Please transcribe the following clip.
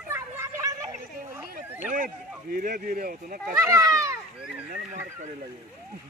ए, धीरे धीरे उतना कस कस के ओरिजिनल मार करे लगे।